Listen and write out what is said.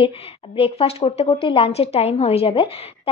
Breakfast করতে করতেই লাঞ্চের টাইম হয়ে যাবে।